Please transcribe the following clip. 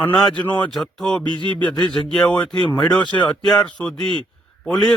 અનાજનો જથ્થો બીજી બધી જગ્યાઓથી મળ્યો છે. અત્યાર સુધી પોલીસ.